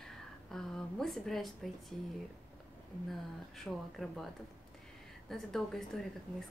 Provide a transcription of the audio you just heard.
Мы собирались пойти на шоу акробатов. Но это долгая история, как мы